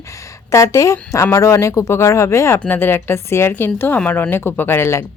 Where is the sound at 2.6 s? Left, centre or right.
Left.